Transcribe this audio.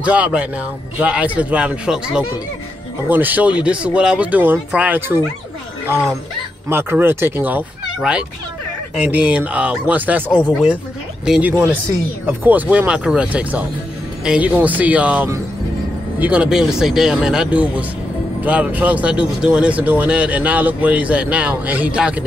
Job right now, actually driving trucks locally. I'm going to show you this is what I was doing prior to my career taking off, right? And then once that's over with, then you're going to see, of course, where my career takes off. And you're going to see, you're going to be able to say, damn, man, that dude was driving trucks, that dude was doing this and doing that, and now look where he's at now, and he documented.